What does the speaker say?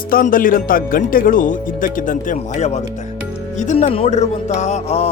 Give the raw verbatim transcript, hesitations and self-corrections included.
ದೇವಸ್ಥಾನದಲ್ಲಿರಂತಹ ಗಂಟೆಗಳು ಇದ್ದಕ್ಕಿದ್ದಂತೆ ಮಾಯವಾಗುತ್ತೆ. ಇದನ್ನ ನೋಡಿರುವಂತಹ ಆ.